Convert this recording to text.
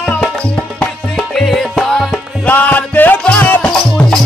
किसके साथ रात बाबूजी।